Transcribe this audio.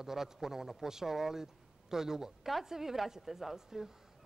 Da vratiti ponovo na posao, ali to je ljubav. Kad se vi vraćate za Austriju?